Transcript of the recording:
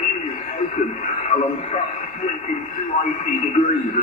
Open along swimping 280 degrees.